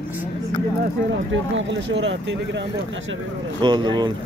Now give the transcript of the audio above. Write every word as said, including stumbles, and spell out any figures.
Sigirlar serob, telefon qilishaveradi, Telegram bor, tashlab beraveradi. Bo'ldi, bo'ldi.